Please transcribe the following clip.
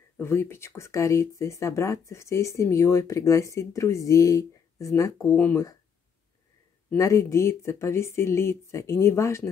Выпечку с корицей, собраться всей семьей, пригласить друзей, знакомых, нарядиться, повеселиться. И неважно,